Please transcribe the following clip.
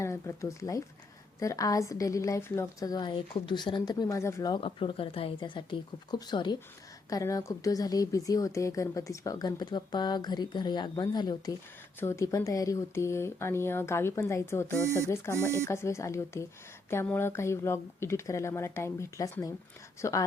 प्रतूज life. तर आज daily life व्लॉगचा जो आहे, खूप दिवसानंतर मी माझा व्लॉग अपलोड करत आहे, त्यासाठी खूप खूप सॉरी, कारण खूप दिवस झाले बिझी होते. गणपती बाप्पा घरी घरी आगमन झाले होते, सो ती पण तयारी होती आणि गावी पण जायचं होतं. सगळेच कामं एकाच वेळेस आली होते, त्यामुळं काही व्लॉग एडिट करायला मला टाईम भेटलाच नाही. सो आज.